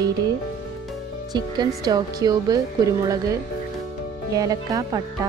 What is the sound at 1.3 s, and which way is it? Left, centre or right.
Speech, centre.